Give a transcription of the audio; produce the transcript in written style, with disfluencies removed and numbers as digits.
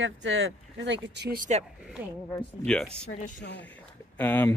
Have to, there's like a two-step thing versus traditional.